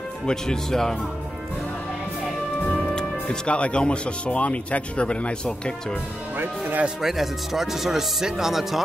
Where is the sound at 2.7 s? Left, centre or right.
Centre.